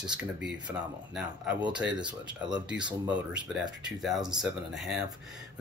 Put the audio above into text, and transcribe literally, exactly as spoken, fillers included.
Just gonna be phenomenal. Now, I will tell you this much. I love diesel motors, but after two thousand seven and a half,